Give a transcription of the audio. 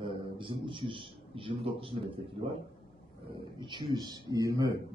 Bizim 329 milletvekili var. 220.